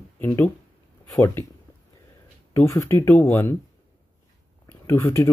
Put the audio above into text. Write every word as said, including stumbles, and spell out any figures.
into forty. Two fifty to one, two fifty to.